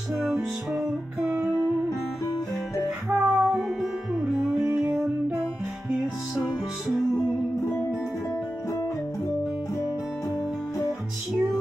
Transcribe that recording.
Never spoken. But how do we end up here so soon? It's you.